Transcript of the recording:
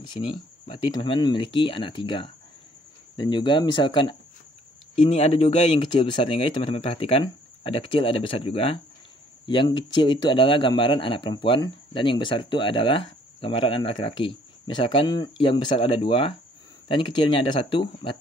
Di sini berarti teman-teman memiliki anak 3. Dan juga misalkan ini ada juga yang kecil besarnya guys, teman-teman perhatikan, ada kecil ada besar juga. Yang kecil itu adalah gambaran anak perempuan dan yang besar itu adalah gambaran anak laki-laki. Misalkan yang besar ada 2 dan yang kecilnya ada 1,